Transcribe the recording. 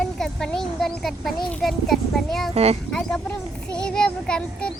Cut பண்ணி, இங்க ஒன்று கட் பண்ணி, இங்க ஒன்று கட் பண்ணி, அதுக்கப்புறம் சீவி அப்புறம் கமுத்து.